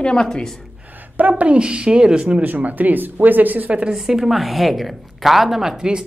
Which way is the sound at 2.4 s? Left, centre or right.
Right.